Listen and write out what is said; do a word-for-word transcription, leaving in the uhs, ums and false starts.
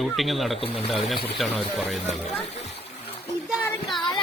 Shooting നടക്കുന്നുണ്ട്. അതിനെക്കുറിച്ചാണ് അവർ പറയുന്നത്. ഇതാണ്.